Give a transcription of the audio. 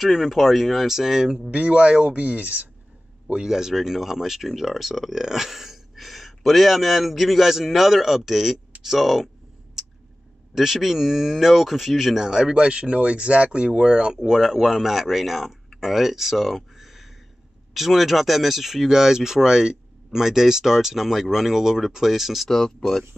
Streaming party, you know what I'm saying? BYOBs. Well, you guys already know how my streams are, so yeah. But yeah, man, I'm giving you guys another update. So there should be no confusion now. Everybody should know exactly where I'm at right now. All right, so just want to drop that message for you guys before my day starts and I'm like running all over the place and stuff. But